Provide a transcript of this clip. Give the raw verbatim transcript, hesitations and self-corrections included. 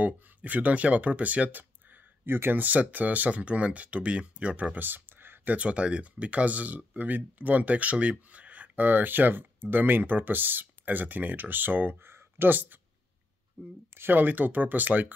If you don't have a purpose yet, you can set uh, self-improvement to be your purpose. That's what I did, because we won't actually uh, have the main purpose as a teenager. So just have a little purpose like